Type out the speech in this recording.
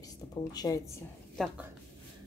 Получается. Так.